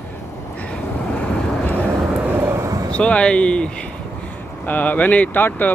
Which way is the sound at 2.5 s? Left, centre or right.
Right.